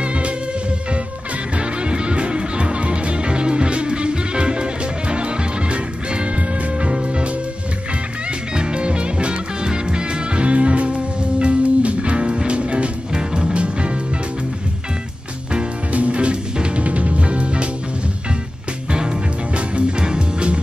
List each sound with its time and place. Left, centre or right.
0.0 s music: right
1.6 s music: right
8.5 s music: right
15.9 s music: right
18.9 s music: right